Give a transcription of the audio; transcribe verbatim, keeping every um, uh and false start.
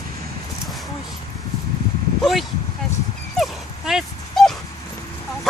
Ruhig. Ruhig. Fest. Fest. Auf.